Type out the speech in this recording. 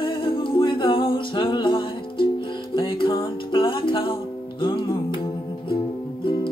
Without a light, they can't black out the moon.